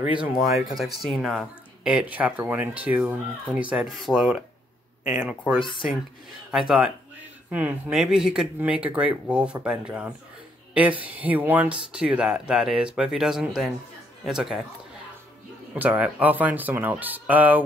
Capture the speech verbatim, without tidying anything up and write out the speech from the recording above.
The reason why, because I've seen uh, It Chapter one and two, and when he said float and of course sink, I thought, hmm, maybe he could make a great role for Ben Drowned. If he wants to, that, that is. But if he doesn't, then it's okay. It's alright. I'll find someone else. Uh,